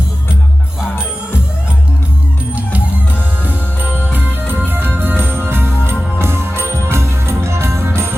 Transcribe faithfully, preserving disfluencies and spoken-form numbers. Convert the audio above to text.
รับตักหวาย